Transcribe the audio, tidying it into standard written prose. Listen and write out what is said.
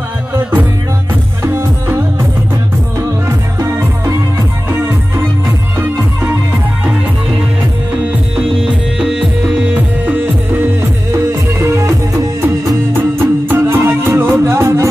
તો.